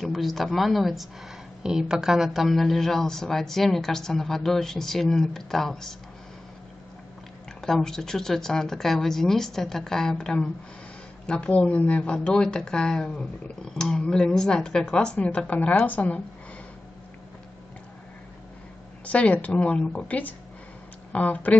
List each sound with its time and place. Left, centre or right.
0.0 s speech: centre
7.6 s a woman's voice: centre; by 16.2 s left
19.0 s a woman's voice: centre